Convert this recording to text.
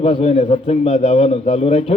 પાછું એને સત્સંગમાં જવાનું ચાલુ રાખ્યું.